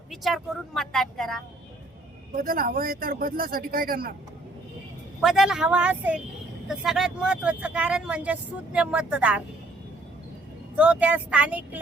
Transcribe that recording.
विचार करून मतदान करा. बदल हवा आहे तर बदलासाठी काय करणार? बदल हवा असेल तर सगळ्यात महत्वाचं कारण म्हणजे सुज्ञ मतदार, जो त्या स्थानिक.